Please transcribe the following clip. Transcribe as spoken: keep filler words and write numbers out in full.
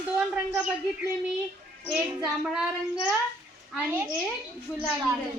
दोन रंग बघितले मी, एक जांभळा रंग आणि एक गुलाबी रंग.